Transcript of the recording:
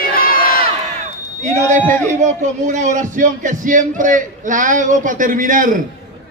Y nos despedimos con una oración que siempre la hago para terminar.